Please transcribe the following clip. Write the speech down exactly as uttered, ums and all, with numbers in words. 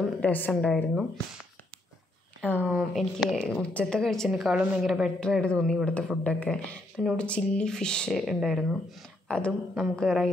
രസമുണ്ടായിരുന്നു. എനിക്ക് ഉച്ചത്തെ കഴിച്ചതിനേക്കാളും ഭയങ്കര ബെറ്ററായിട്ട് തോന്നി ഇവിടുത്തെ ഫുഡൊക്കെ. പിന്നെ ഇവിടെ ചില്ലി ഫിഷ് ഉണ്ടായിരുന്നു. അതും നമുക്ക്.